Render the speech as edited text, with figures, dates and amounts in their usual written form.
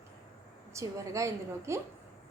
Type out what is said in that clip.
చివరిగా ఇందులోకి